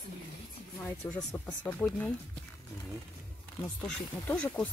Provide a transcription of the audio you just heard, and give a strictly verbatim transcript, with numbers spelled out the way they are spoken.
Ну, а эти уже посвободней. Угу. Ну, сто шестьдесят, ну тоже куст.